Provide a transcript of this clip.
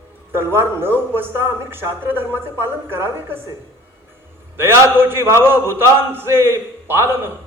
तलवार न उपसता आम्ही क्षात्र धर्माचे पालन करावे कसे? दया तोची भाव भूतांचे पालन.